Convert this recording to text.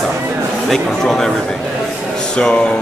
They control everything. So.